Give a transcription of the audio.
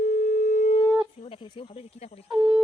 সেও দেখে, সেও ভাবে যে কিটা করে।